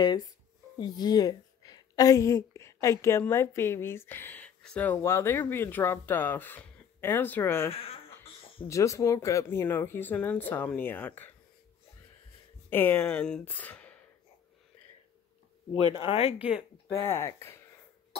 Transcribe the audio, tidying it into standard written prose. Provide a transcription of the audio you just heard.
Yes, yes. I got my babies. So while they were being dropped off, Ezra just woke up. You know, he's an insomniac. And when I get back,